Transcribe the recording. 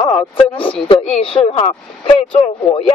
好珍惜的意思哈，可以做火药。